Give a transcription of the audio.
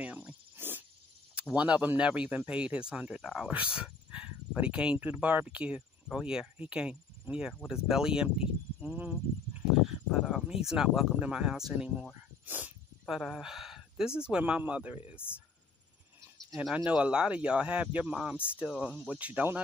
Family. One of them never even paid his $100. But he came to the barbecue. Oh, yeah, he came. Yeah, with his belly empty. Mm-hmm. But he's not welcome to my house anymore. But this is where my mother is. And I know a lot of y'all have your mom still. What you don't